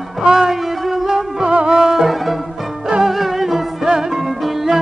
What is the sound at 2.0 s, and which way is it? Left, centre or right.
Music, centre.